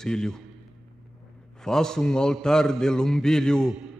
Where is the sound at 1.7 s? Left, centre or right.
Centre.